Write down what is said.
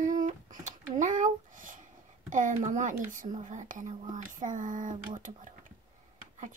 Now, I might need some of it, I don't know why. So, water bottle.